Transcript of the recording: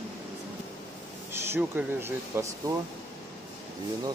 Щука лежит по 100.